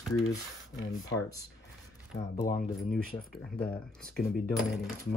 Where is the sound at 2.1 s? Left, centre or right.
Left.